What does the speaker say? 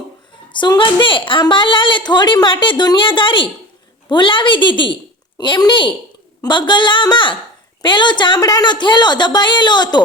સુગંધે આંબાલાલે થોડી માટે દુનિયાદારી ભૂલાવી દીધી. એમની બગલામાં પેલો ચામડાનો થેલો દબાયેલો હતો.